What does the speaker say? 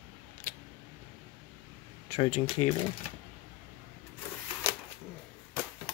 Charging cable.